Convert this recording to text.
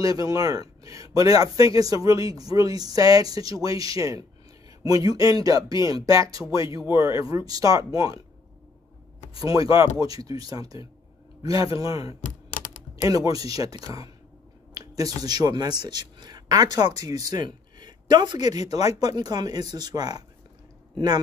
Live and learn. But I think it's a really, really sad situation when you end up being back to where you were at root start one. From where God brought you through something. You haven't learned. And the worst is yet to come. This was a short message. I'll talk to you soon. Don't forget to hit the like button, comment, and subscribe. Namaste.